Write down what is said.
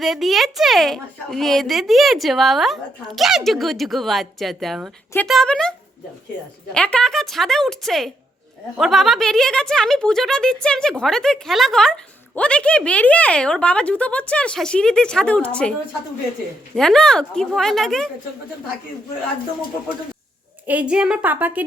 দিয়েছে, বেঁধে দিয়েছে বাবা। কে জুগো জুগো বাচ্চাটা আমার, খেতে হবে না? একা একা ছাদে উঠছে। ওর বাবা বেরিয়ে গেছে, আমি পুজোটা দিচ্ছি, আমি যে ঘরে তুই খেলা কর, ও দেখি বেরিয়ে ওর বাবা জুতো পরছে আর সিঁড়ি দিয়ে ছাদে উঠছে। জানো কি ভয় লাগে। পেছন পেছন থাকি, একদম উপর পর্যন্ত। এই যে আমার পাপাকে।